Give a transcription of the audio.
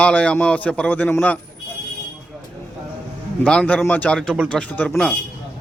ఆలయ అమావాస్య పర్వదినమున Danadharma charitable trust తరపున.